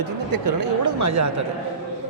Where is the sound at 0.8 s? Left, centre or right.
Right.